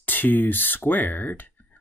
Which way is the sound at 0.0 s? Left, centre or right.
Left.